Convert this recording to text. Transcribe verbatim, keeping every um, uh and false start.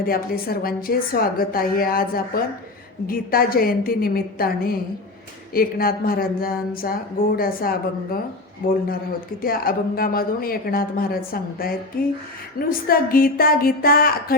आपले सर्वांचे स्वागत आहे. आज आपण गीता जयंती निमित्ताने एकनाथ महाराजांचा गोड असा अभंग बोलणार आहोत की त्या अभंगामधून एकनाथ महाराज सांगतायत की नुसतं गीता गीता.